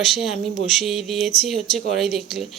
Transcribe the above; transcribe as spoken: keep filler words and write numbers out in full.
পাশে আমি বসিয়ে দিয়েছি হচ্ছে কড়াই, দেখলে।